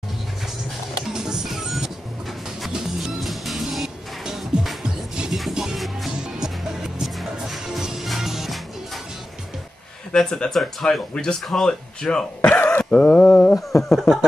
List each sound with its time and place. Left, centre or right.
1.0 s music: centre
10.1 s speech: centre
12.4 s cough: centre
13.6 s a sound: centre